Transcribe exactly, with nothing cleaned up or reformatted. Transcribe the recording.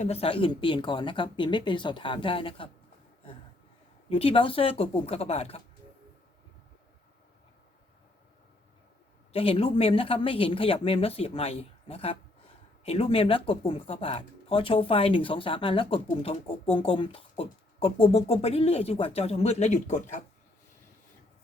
เป็นภาษาอื่นเปลี่ยนก่อนนะครับ เปลี่ยนไม่เป็นสอบถามได้นะครับ อยู่ที่เบราว์เซอร์กดปุ่มกากบาทครับ จะเห็นรูปเมมนะครับ ไม่เห็นขยับเมมแล้วเสียบใหม่นะครับ เห็นรูปเมมแล้วกดปุ่มกากบาท พอโชว์ไฟล์หนึ่ง สอง สามอันแล้วกดปุ่มทองวงกลมกดกดปุ่มวงกลมไปเรื่อยๆจนกว่าจอจะมืดและหยุดกดครับ